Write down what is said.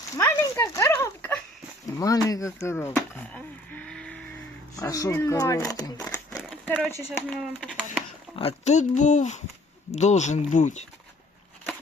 Маленькая коробка. Маленькая коробка. А що в Він коробці? маленький. Короче, сейчас мы вам покажем. А тут був, должен бути.